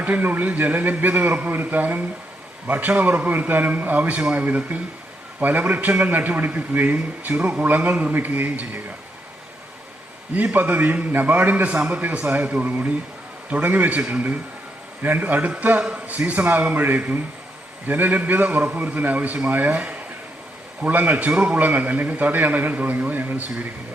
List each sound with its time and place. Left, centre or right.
0.0 s a man's voice: right
10.3 s a man's voice: right
16.1 s a man's voice: right